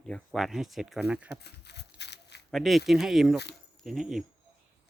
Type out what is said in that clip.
เดี๋ยวกวาดให้เสร็จก่อนนะครับ บัดดี้กินให้อิ่มลูกกินให้อิ่ม